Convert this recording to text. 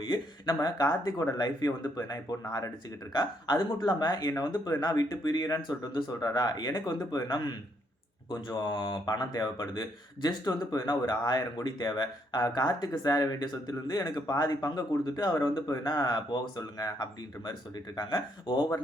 நம்ம கார்த்திக்கோட லைஃபையும் வந்து இப்போ என்ன இப்போ நாரடிச்சுக்கிட்டு இருக்கா. அது மட்டும் இல்லாம என்னை வந்து இப்போ என்ன விட்டு பிரியறேன்னு சொல்லிட்டு வந்து சொல்றாரா, எனக்கு வந்து இப்போ என்ன கொஞ்சம் பணம் தேவைப்படுது. ஜஸ்ட் வந்து இப்போ என்ன ஒரு 1000 கோடி தேவை. கார்த்திக்கு சேர வேண்டிய சொத்துலேருந்து எனக்கு பாதி பங்கை கொடுத்துட்டு அவரை வந்து இப்போ என்ன போக சொல்லுங்க அப்படின்ற மாதிரி சொல்லிட்டு இருக்காங்க. ஓவர்.